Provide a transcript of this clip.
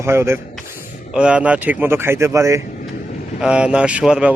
হয় ওদের। ওরা না ঠিক মতো খাইতে পারে, না শোয়ার।